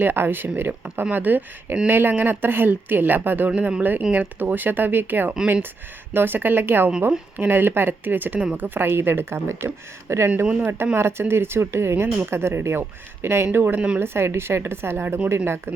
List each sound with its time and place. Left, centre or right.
0.0 s speech: right
3.5 s speech: centre; by 15.7 s right